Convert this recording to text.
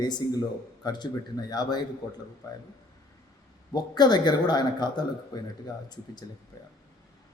రేసింగ్లో ఖర్చు పెట్టిన 55 కోట్ల రూపాయలు ఒక్క దగ్గర కూడా ఆయన ఖాతాలోకి పోయినట్టుగా చూపించలేకపోయారు.